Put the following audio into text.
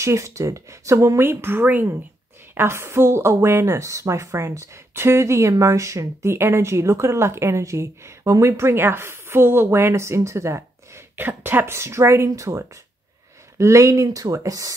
Shifted. So when we bring our full awareness, my friends, to the emotion, the energy, look at it like energy. When we bring our full awareness into that, tap straight into it, lean into it.